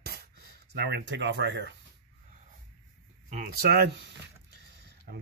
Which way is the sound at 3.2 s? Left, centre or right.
Right.